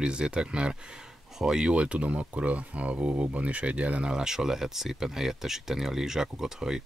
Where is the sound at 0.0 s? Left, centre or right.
Centre.